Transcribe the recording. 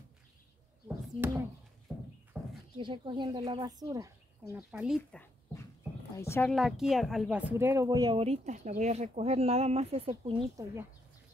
Pues miren, aquí recogiendo la basura con la palita. A echarla aquí al basurero voy ahorita. La voy a recoger nada más ese puñito ya.